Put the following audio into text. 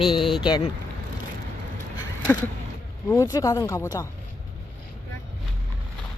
미겐. Rose Garden 가보자.